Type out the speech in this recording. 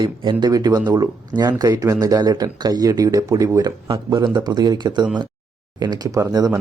എന്റെ വീട്ടിൽ വന്നോളൂ, ഞാൻ കയറ്റുമെന്ന് ലാലേട്ടൻ. കയ്യടിയുടെ പൊടിപൂരം. അക്ബർ എന്താ പ്രതികരിക്കാത്തതെന്ന് എനിക്ക് പറഞ്ഞത്.